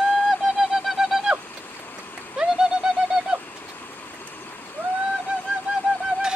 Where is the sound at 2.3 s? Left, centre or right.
Centre.